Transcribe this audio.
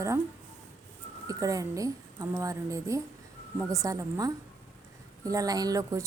ఇక్కడే అండి అమ్మవారు ఉండేది, మొగసాలమ్మ. ఇలా లైన్లో.